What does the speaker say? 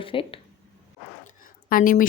Perfect. आणि मी.